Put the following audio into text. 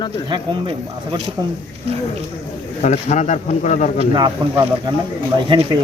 হ্যাঁ, কমবে, আশা করছি কমবে। তাহলে থানাতে আর ফোন করা দরকার নেই? না, ফোন করা দরকার নেই, আমরা এখানে পেয়ে।